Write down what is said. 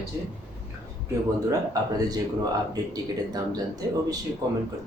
প্রিয় বন্ধুরা, আপনাদের যে কোনো আপডেট টিকিটের দাম জানতে অবশ্যই কমেন্ট করতে।